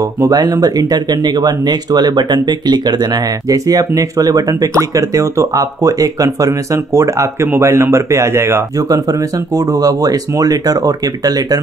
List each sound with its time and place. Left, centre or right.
0.3 s speech: right
3.4 s speech: right
9.7 s speech: right